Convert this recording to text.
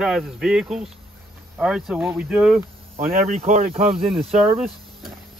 Vehicles. All right, so what we do on every car that comes into service,